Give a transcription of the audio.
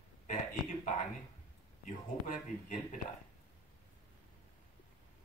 Vær ikke bange, Jehova vil hjælpe dig.